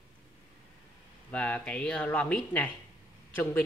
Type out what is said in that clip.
Và cái loa mid này trông bên.